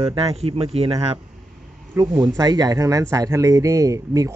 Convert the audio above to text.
หน้าคลิปเมื่อกี้นะครับ ลูกหมุนไซส์ใหญ่ทั้งนั้นสายทะเลนี่มี